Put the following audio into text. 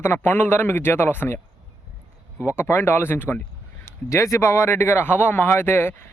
పన్నుల ద్వారా మీకు జీతాలు వస్తున్నాయి. ఒక పాయింట్ ఆలోచించుకోండి. జేసీ భవారెడ్డి గారు హవా మహా అయితే.